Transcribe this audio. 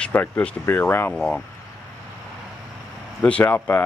Expect this to be around long. This Outback.